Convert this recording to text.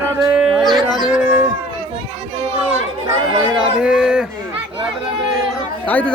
রাধে রাধে রাধে রাধে। তাই তো।